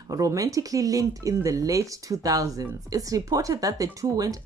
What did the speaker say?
Romantically linked in the late 2000s. It's reported that the two went